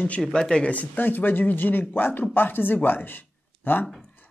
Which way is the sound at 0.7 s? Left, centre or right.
Left.